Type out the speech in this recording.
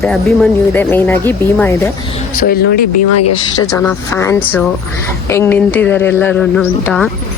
ಅಭಿಮನ್ಯು ಇದೆ, ಮೇಯ್ನಾಗಿ ಭೀಮಾ ಇದೆ. ಸೊ ಇಲ್ಲಿ ನೋಡಿ, ಭೀಮಾಗೆ ಎಷ್ಟು ಜನ ಫ್ಯಾನ್ಸು, ಹೆಂಗೆ ನಿಂತಿದ್ದಾರೆ ಎಲ್ಲರೂ ಅಂತ.